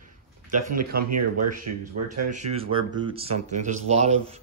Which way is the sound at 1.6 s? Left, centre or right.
Right.